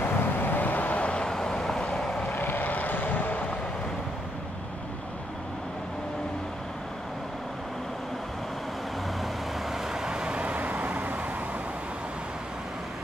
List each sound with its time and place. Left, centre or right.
0.0 s vehicle: left
1.2 s vehicle: centre
2.2 s vehicle: left
9.2 s vehicle: centre
10.1 s vehicle: right